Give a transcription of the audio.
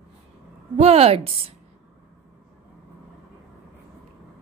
Words.